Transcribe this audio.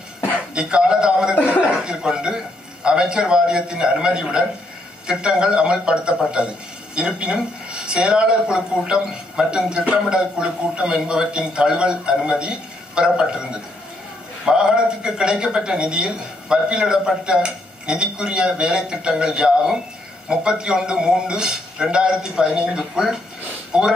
இக்கால தாமதத்தை கருத்தில் கொண்டு அமைச்சர் வாரியத்தின் அனுமதியுடன் திட்டங்கள் அமல்படுத்தப்பட்டது. இருப்பினும் செயலாளர் குழு கூட்டம் மற்றும் திட்டமிடல் குழு கூட்டம் என்பவற்றின் தழுவல் அனுமதி பெறப்பட்டிருந்தது. மாகாணத்துக்கு கிடைக்கப்பெற்ற நிதியில் வைப்பிலிடப்பட்ட நிதிக்குரிய வேலை திட்டங்கள் யாவும் 31/3/2015க்குள் பூரண.